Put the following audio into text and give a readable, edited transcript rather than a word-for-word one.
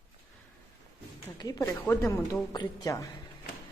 Так, і переходимо до укриття.